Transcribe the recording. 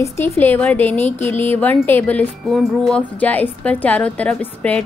Tasty flavour देने के लिए 1 टेबलस्पून रूह अफ़ज़ा इस पर चारों तरफ स्प्रेड।